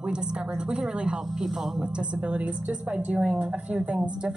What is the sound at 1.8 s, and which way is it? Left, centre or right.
A woman's voice, right.